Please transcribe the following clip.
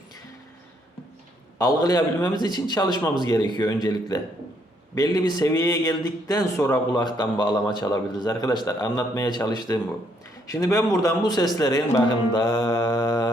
Algılayabilmemiz için çalışmamız gerekiyor öncelikle. Belli bir seviyeye geldikten sonra kulaktan bağlama çalabiliriz arkadaşlar. Anlatmaya çalıştığım bu. Şimdi ben buradan bu seslerin bakın da.